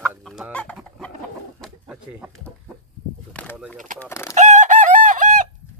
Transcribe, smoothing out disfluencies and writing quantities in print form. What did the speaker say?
No, tus qhau no yog poj.